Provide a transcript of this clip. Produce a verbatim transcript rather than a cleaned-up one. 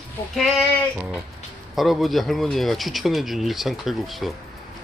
오케이. 어, 할아버지 할머니가 추천해준 일산 칼국수.